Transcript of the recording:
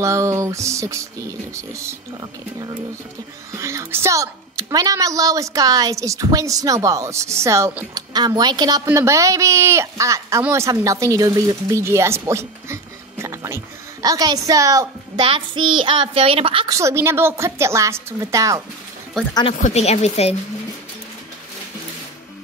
Low 60, 60, okay, 60. So, right now my lowest, guys, is Twin Snowballs. So, I'm ranking up in the baby. I almost have nothing to do with BGS, boy. Kind of funny. Okay, so that's the fairy. But actually, we never equipped it last with unequipping everything.